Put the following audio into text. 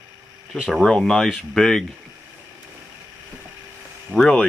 Just a real nice, big, really